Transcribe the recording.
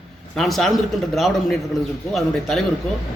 நான் சார்ந்திருக்கின்ற திராவிட முன்னேற்ற கழகத்திற்கோ அதனுடைய தலைவருக்கோ.